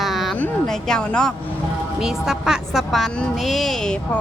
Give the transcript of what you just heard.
ารนะเจ้าเนาะ มีสะปะสะปันนี่ ผ่